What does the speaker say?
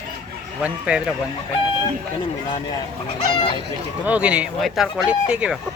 1.5 ra, 1.5. Kani mo nani mga nana high quality. Oh, gini, mga itar quality kay ba?